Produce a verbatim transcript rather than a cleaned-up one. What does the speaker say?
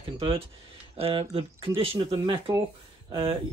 Bird. Uh, the condition of the metal, uh,